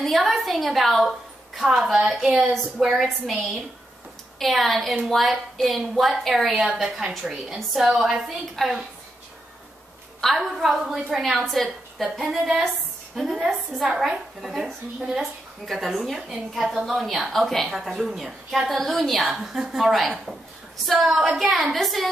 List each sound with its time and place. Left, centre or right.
0.0 s a woman's voice: centre
4.4 s a woman's voice: centre
8.6 s a woman's voice: centre
10.2 s a woman's voice: centre
15.0 s a woman's voice: centre
15.6 s a woman's voice: centre
17.8 s a woman's voice: centre